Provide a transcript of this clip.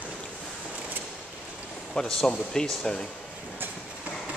Quite a somber piece, Tony.